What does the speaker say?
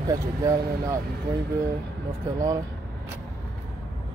Patrick Gallivan out in Greenville, North Carolina.